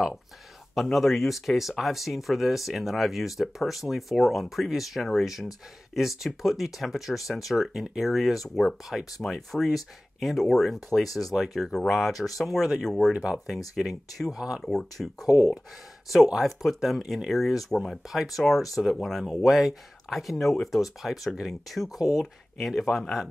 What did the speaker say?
Another use case I've seen for this and that I've used it personally for on previous generations is to put the temperature sensor in areas where pipes might freeze and or in places like your garage or somewhere that you're worried about things getting too hot or too cold. So I've put them in areas where my pipes are so that when I'm away, I can know if those pipes are getting too cold, and if I'm at